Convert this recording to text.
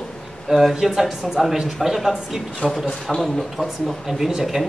Hier zeigt es uns an, welchen Speicherplatz es gibt. Ich hoffe, das kann man trotzdem noch ein wenig erkennen.